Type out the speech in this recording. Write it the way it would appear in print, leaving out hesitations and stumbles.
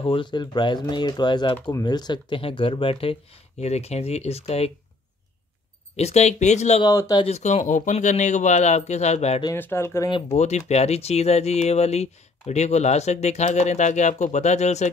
Wholesale price में ये toys आपको मिल सकते हैं घर बैठे। ये देखें जी, इसका एक पेज लगा होता है जिसको हम ओपन करने के बाद आपके साथ बैटरी इंस्टॉल करेंगे। बहुत ही प्यारी चीज़ है जी ये वाली। वीडियो को लास्ट तक देखा करें ताकि आपको पता चल सके।